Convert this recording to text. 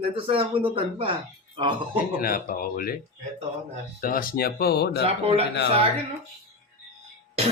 Nandito sa bunutan pa. Oh. Ay, napakahuli. Ito, na. Taas niya pa, oh. Dapat Sapaw lang sa akin, no?